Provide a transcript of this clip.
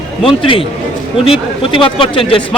মন্ত্রী উনি প্রতিবাদ করছেন যে।